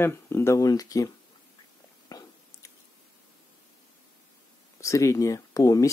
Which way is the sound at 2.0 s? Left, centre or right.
Left.